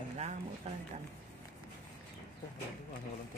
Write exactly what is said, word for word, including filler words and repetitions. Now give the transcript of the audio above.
Lamo tanan. Oh, walang.